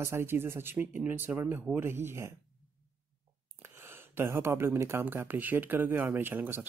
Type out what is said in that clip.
सारी चीज़ें सच में इन्वेंट सर्वर में हो रही है। तो I hope आप लोग मेरे काम का अप्रिशिएट करोगे और मेरे चैनल को।